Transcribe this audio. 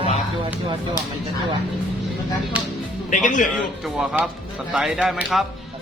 จัวจัวจัวมันจะจัว เด็กยังเหลืออยู่ จั่วครับ stride ได้ไหมครับ